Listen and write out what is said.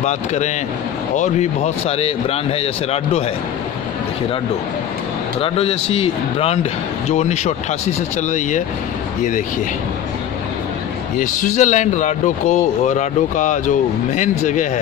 बात करें और भी बहुत सारे ब्रांड हैं, जैसे राडो है। देखिए राडो जैसी ब्रांड जो 1988 से चल रही है। ये देखिए, ये स्विट्ज़रलैंड राडो का जो मेन जगह है।